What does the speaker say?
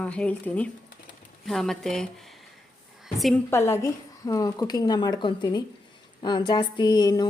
ಹೇಳ್ತೀನಿ. ಮತ್ತು ಸಿಂಪಲ್ಲಾಗಿ ಕುಕ್ಕಿಂಗ್ನ ಮಾಡ್ಕೊತೀನಿ. ಜಾಸ್ತಿ ಏನು.